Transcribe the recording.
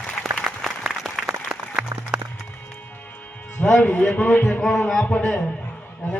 સાહેબ, એકનું ઠેકાણું ના પડે. એને.